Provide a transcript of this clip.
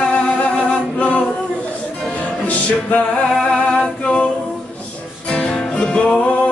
Blows, and the ship that goes, and the boat.